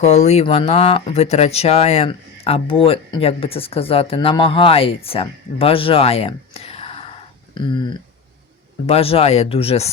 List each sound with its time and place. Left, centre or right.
0.0 s speech: left